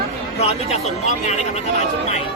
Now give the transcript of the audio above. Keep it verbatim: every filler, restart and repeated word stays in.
พร้อมที่จะส่งมอบงานให้กับรัฐบาลชุดใหม่